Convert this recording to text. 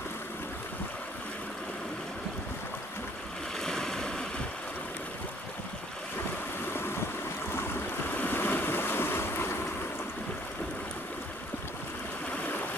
(no speech)